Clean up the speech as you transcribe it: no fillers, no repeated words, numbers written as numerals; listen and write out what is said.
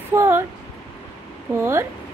4. 4.